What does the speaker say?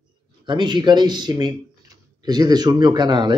Amici carissimi che siete sul mio canale,